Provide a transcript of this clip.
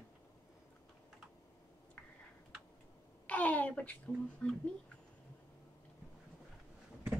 Hey, but you come like me.